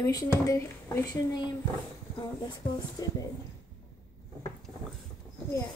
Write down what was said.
We should name the school Stupid. Yeah.